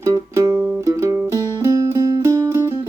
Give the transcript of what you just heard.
(no speech)